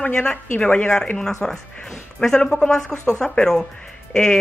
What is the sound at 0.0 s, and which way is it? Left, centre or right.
A woman's voice, left.